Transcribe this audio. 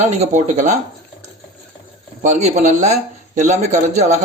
நீங்கள் போட்டுக்கலாம். பாருங்கள், இப்போ நல்லா எல்லாமே கரைஞ்சி அழகாக.